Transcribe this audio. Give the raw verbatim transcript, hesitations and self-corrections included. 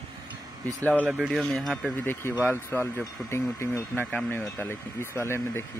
पिछला वाला वीडियो में यहाँ पे भी देखिए वाल स्वाल जो फुटिंग वुटिंग में उतना काम नहीं होता, लेकिन इस वाले में देखिए।